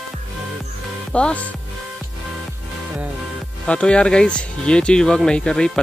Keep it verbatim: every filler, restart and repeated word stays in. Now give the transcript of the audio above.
बस। हाँ तो यार गाइस ये चीज़ वर्क नहीं कर रही।